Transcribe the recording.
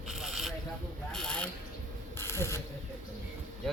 ว่าอะไรครับลูกหลานหลาย